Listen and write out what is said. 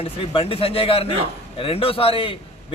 శ్రీ బండి సంజయ్ గారిని రెండోసారి.